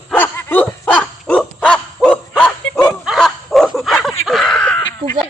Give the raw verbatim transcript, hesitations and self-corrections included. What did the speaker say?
Kuga.